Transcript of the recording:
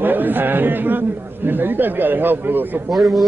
And you guys got to help a little, support him a little.